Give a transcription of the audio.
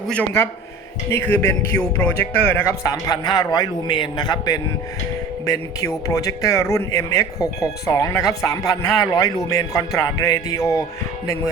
คุณผู้ชมครับ นี่คือ BenQ Projector นะครับ 3,500 ลูเมนนะครับ เป็น BenQ Projector รุ่น MX 662นะครับ 3,500 ลูเมน Contrast Ratio